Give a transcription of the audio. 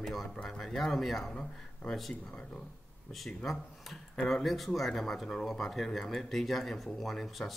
On primary ရတော့မရအောင်နော်ဒါပေမဲ့ရှိမှာပဲတော့မရှိဘူးနော်။အဲ့တော့ link to item မှာကျွန်တော်တို့ကဘာထည့်လို့ရမလဲ danger info warning.